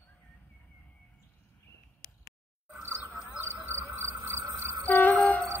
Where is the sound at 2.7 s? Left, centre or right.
Right.